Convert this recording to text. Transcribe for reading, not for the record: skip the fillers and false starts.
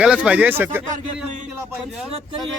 लागायलाच पाहिजे शेतकरी. पण शेतकरी.